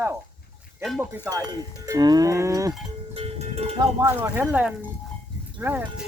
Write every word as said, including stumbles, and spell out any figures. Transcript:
เห็นบ่ปีกายนี่ อืม เข้ามาแล้วเห็นแลน แรก